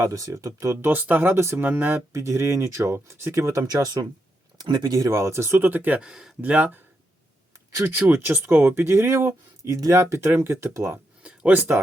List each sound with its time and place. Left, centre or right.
0.0 s speech: right
0.9 s speech: right
2.1 s speech: right
3.7 s speech: right
6.0 s speech: centre
6.4 s speech: right
7.9 s speech: right
11.2 s a sound: centre